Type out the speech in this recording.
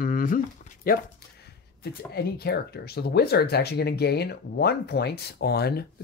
Yep. If it's any character. So the wizard's actually going to gain 1 point on the